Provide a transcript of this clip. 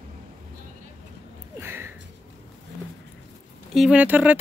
Y bueno, estos restos.